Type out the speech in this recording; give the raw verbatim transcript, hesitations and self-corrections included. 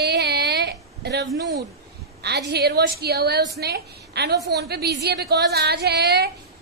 है रवनूर, आज hair wash किया हुआ है उसने एंड वो फोन पे बिजी है because आज है।